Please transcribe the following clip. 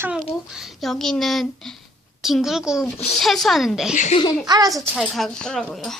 창고 여기는 뒹굴고 세수하는데 알아서 잘 가더라고요.